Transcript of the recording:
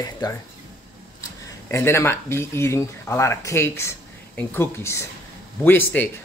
Done. And then I might be eating a lot of cakes and cookies with steak.